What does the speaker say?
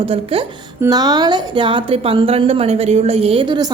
മുതൽക്ക് നാളെ രാത്രി 12 മണി വരെയുള്ള ഏതൊരു